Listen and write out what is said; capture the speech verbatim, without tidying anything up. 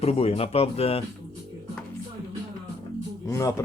Próbuję, naprawdę. Naprawdę.